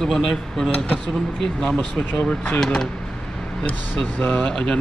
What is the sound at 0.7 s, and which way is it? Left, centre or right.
Speech, left.